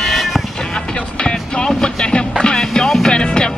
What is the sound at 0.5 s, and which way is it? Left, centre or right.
Music, centre.